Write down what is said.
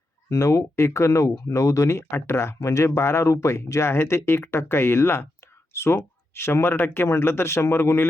9 1 9, 9 दोन्ही 18, म्हणजे 12 रुपये जे आहे ते 1% येईल ना. सो 100% म्हटलं तर 100 गुणिले.